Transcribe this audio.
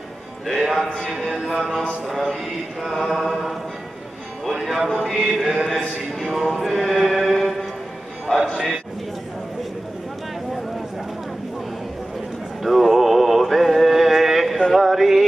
Le ansie della nostra vita, vogliamo vivere, Signore, accesi. Dove cari.